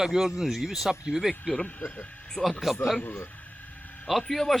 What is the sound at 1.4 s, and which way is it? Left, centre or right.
Speech, centre.